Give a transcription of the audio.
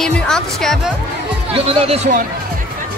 Hier nu aan te schuiven. You gonna know this one.